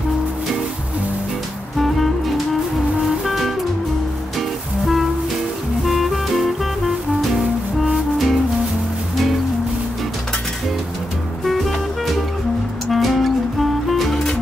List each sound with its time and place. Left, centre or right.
1.8 s music: centre
7.8 s music: centre
11.4 s music: centre